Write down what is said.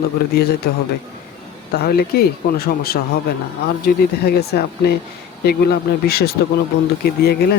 করে দিয়ে যেতে হবে, তাহলে কি কোনো সমস্যা হবে না। আর যদি দেখা গেছে আপনি এগুলো আপনার বিশ্বস্ত কোনো বন্ধুকে দিয়ে গেলেন।